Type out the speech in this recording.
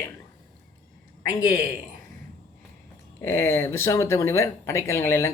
அங்கே விஸ்வாமித்திர முனிவர் படைக்கலங்களை எல்லாம்.